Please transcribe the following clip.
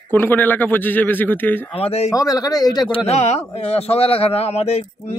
কোন কোন এলাকা পচেছে, বেশি ক্ষতি হয়েছে? আমাদের সব এলাকাটা এইটা গোটা না, সব এলাকা না, আমাদের।